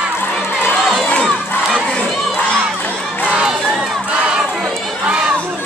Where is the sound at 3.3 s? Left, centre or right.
Centre.